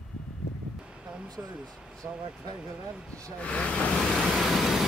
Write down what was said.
Ja, Mercedes. Het zal wel kleine lettertjes zijn, hè?